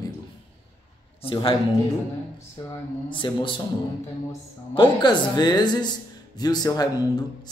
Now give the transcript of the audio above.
Seu Raimundo, né? Seu Raimundo se emocionou. Muita emoção. Poucas vezes viu seu Raimundo.